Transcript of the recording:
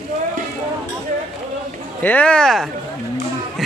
હે.